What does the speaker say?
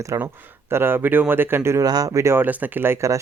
मित्रांनो. तर व्हिडिओमध्ये कंटिन्यू राहा. व्हिडिओ आवडल्यास नक्की लाईक करा.